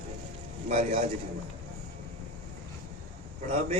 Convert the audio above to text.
મારી હાજરીમાં. પણ આ બે.